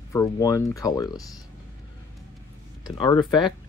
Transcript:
For 1 colorless. It's an artifact.